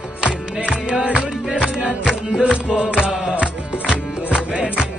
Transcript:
നിന്നെ അരികിൽ ഞാൻ കൊണ്ടുപോകാം. ഇന്നു.